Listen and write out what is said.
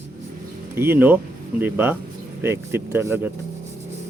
You know, di ba? Effective talaga to.